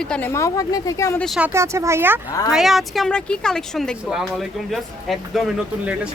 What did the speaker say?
মাও ভাগ্নে থেকে আমাদের সাথে আছে ভাইয়া। ভাইয়া, আজকে আমরা কি কালেকশন দেখব? আসসালামু আলাইকুম, জাস্ট একদমই নতুন লেটেস্ট।